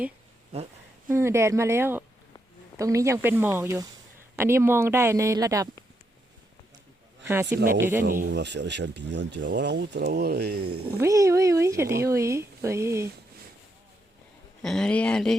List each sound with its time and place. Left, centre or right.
0.5 s a sound: right
1.1 s speech: centre
7.3 s speech: centre
8.0 s speech: right
10.9 s speech: centre
14.6 s speech: centre